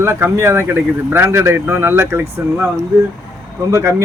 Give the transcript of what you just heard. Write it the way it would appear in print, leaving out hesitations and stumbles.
எல்லாம் கம்மியாக தான் கிடைக்குது. பிராண்டட் ஐட்டம், நல்ல கலெக்ஷன்லாம் வந்து ரொம்ப கம்மியாக.